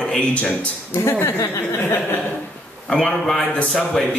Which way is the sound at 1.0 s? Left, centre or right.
Left.